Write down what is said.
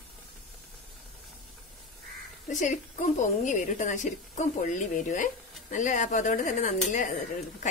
ഇത് ശരിക്കും പൊങ്ങി വരും കേട്ടോ, ശരിക്കും പൊള്ളി വരുവേ നല്ല. അപ്പൊ അതുകൊണ്ട് തന്നെ നല്ല.